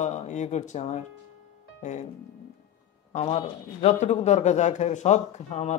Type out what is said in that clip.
ইয়ে করছে, আমার যতটুকু দরকার যা খাই সব আমার।